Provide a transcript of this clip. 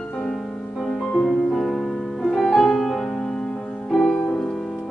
(no speech)